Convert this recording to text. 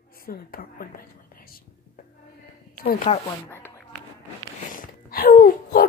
It's only part one, by the way, guys. It's only part one, by the way. Hello.